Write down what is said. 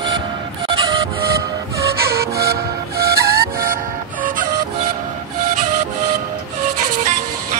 (no speech)